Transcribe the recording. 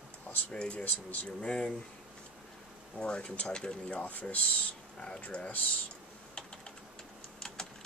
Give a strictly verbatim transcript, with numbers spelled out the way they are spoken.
Las Vegas and zoom in, or I can type in the office address.